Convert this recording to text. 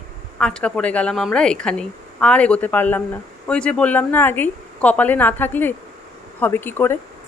আটকা পড়ে গেলাম আমরা এখানেই, আর এগোতে পারলাম না। ওই যে বললাম না আগেই, কপালে না থাকলে হবে কি করে।